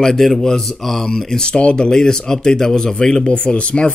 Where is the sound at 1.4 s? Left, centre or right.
Left.